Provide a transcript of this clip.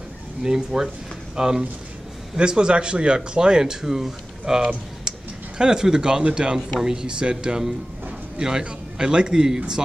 Name for it. This was actually a client who kind of threw the gauntlet down for me. He said, you know, I like the